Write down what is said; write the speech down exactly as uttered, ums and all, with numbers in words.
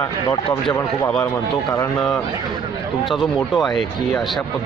Dot कॉमचे पण खूप आभार मानतो, कारण अ, तुमचा जो मोटो आहे की अशा पद्धती.